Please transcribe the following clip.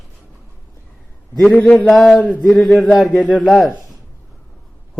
Dirilirler, dirilirler, gelirler.